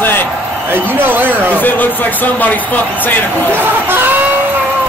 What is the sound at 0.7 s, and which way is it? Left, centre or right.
Speech, right.